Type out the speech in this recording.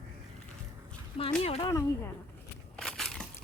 മാമി എവിടെ വേണമെങ്കിൽ കയറാം.